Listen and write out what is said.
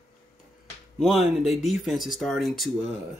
One, their defense is starting to